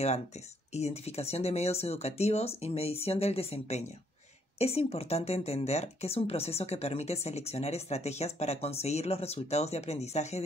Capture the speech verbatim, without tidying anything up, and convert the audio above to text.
Relevantes, identificación de medios educativos y medición del desempeño. Es importante entender que es un proceso que permite seleccionar estrategias para conseguir los resultados de aprendizaje.